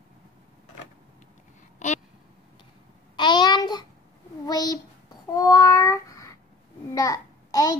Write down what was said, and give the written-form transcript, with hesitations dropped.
And we pour the egg.